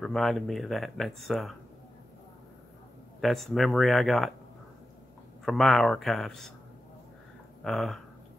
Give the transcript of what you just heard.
Reminded me of that. That's the memory I got from my archives.